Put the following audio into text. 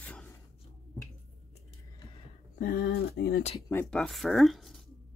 Then I'm going to take my buffer.